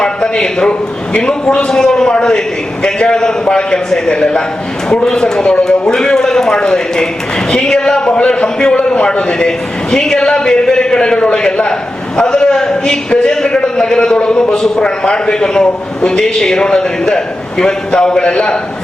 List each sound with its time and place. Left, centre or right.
0.0 s a man's voice: centre